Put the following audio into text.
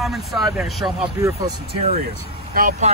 I'm inside there and show them how beautiful this interior is. Alpine.